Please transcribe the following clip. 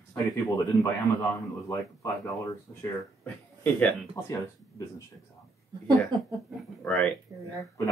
I get people that didn't buy Amazon when it was like $5 a share. Yeah. I'll see how this business shakes out. Yeah. Right. Here we are. But